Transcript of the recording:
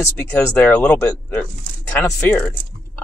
It's because they're kind of feared.